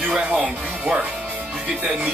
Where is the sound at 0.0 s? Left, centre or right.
Right.